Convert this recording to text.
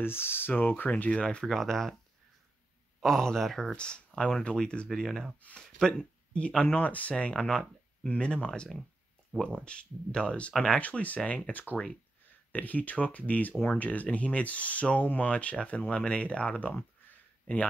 Is so cringy that I forgot that. Oh, that hurts. I want to delete this video now. But I'm not saying, I'm not minimizing what Lynch does. I'm actually saying it's great that he took these oranges and he made so much effing lemonade out of them. And yeah,